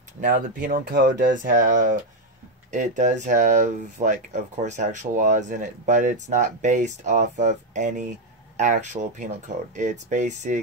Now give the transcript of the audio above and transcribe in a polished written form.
Now, the Penal Code does have, like, of course, actual laws in it, but it's not based off of any actual penal code. It's basically